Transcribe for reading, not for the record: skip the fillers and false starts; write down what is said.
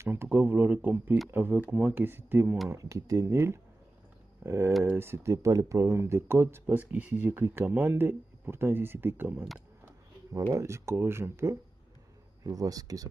En tout cas, vous l'aurez compris avec moi que c'était moi qui était nul. C'était pas le problème de code parce qu'ici j'écris commande et pourtant ici c'était commande. Voilà, je corrige un peu. Je vois ce que ça.